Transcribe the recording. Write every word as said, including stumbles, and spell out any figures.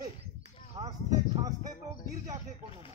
खांसते खांसते तो गिर जाते कोनो।